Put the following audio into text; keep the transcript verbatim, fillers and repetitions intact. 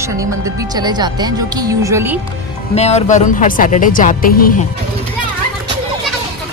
शनि मंदिर भी चले जाते हैं, जो कि यूजुअली मैं और वरुण हर सैटरडे जाते ही हैं।